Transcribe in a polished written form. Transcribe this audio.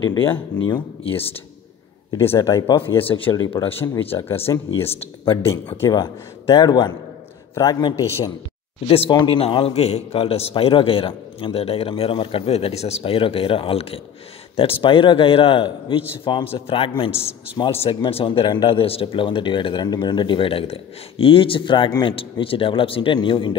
Into a new yeast. It is a type of asexual reproduction which occurs in yeast, budding. ஓகேவா? Third one, fragmentation. It is found in algae called as Spirogyra. In the diagram arrow mark cut, that is a Spirogyra algae. That Spirogyra which forms fragments, small segments வந்து ரெண்டாவது ஸ்டெப்பில் வந்து divide ஆகுது, ரெண்டு ரெண்டு divide ஆகுது. Each fragment which develops into a new.